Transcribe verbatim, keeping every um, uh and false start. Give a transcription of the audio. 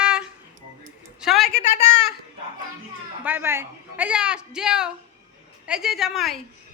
সবাইকে tata, bye bye. এই যে যেও, এই যে জামাই।